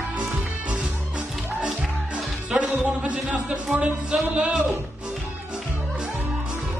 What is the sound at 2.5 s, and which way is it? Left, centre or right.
Music, centre.